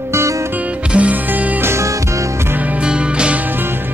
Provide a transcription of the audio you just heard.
(no speech)